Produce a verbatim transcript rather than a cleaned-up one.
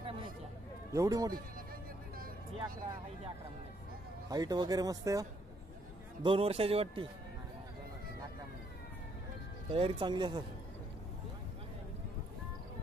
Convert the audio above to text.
एवढी मोठी. ही अकरा, ही अकरा महिन्याची. हाईट वगैरे मस्त आहे हो. दोन वर्षाची वाटती. अकरा महिने. तयारी चांगली असेल.